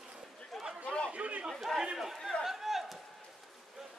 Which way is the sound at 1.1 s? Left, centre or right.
Right.